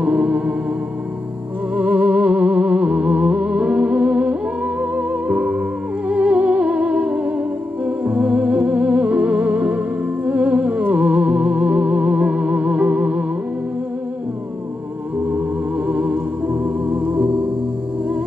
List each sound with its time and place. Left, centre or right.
0.0 s music: right
1.8 s music: right
15.9 s music: right